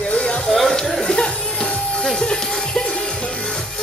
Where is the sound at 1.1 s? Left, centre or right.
Centre.